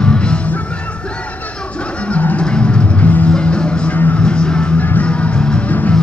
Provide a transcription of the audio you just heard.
You better stand and you're turning back.